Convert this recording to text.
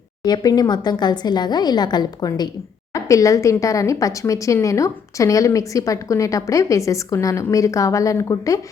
బియ్యపిండి మొత్తం కలిసేలాగా ఇలా కలుపుకోండి. పిల్లలు తింటారని పచ్చిమిర్చిని నేను శనగలు మిక్సీ పట్టుకునేటప్పుడే వేసేసుకున్నాను. మీరు కావాలనుకుంటే